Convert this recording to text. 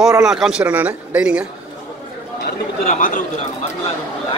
Overall நான் காமிச்சிடுறேன் நான் டைனிங்கை. மருந்து குத்துறா, மாத்திரை குத்துறாங்க, மருந்துலாம்.